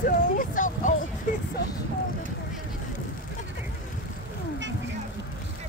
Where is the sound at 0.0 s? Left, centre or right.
Left.